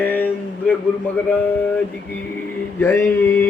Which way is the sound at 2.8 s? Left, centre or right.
Centre.